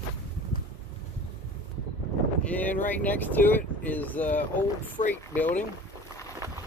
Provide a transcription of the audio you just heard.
And right next to it is the old freight building.